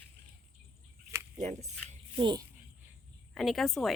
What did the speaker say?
เดี๋ยว นี่ อันนี้ก็สวย